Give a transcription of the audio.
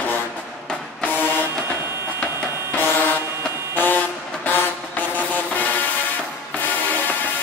(no speech)